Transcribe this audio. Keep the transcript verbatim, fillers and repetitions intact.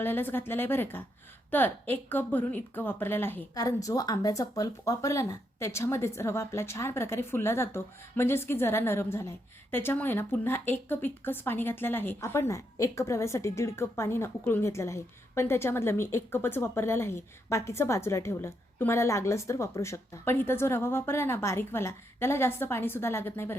तळलेलंच घातलेलं आहे बरं का. तर एक कप भरून इतकं वापरलेलं आहे, कारण जो आंब्याचा पल्प वापरला ना त्याच्यामध्येच रवा आपला छान प्रकारे फुलला जातो, म्हणजेच की जरा नरम झाला आहे. त्याच्यामुळे ना पुन्हा एक कप इतकंच पाणी घातलेलं आहे. आपण ना एक कप रव्यासाठी दीड कप पाणी ना उकळून घेतलेलं आहे, पण त्याच्यामधलं मी एक कपच वापरलेलं आहे, बाकीचं बाजूला ठेवलं. तुम्हाला लागलंच तर वापरू शकता. पण इथं जो रवा वापरला ना बारीकवाला, त्याला जास्त पाणीसुद्धा लागत नाही बरं.